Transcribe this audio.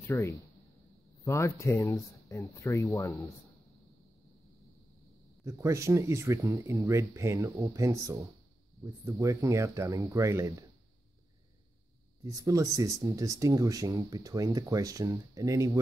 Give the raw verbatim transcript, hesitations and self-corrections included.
Three. Five tens and three ones. The question is written in red pen or pencil, with the working out done in grey lead. This will assist in distinguishing between the question and any